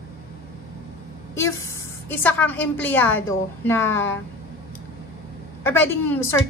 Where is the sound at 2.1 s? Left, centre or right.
Centre.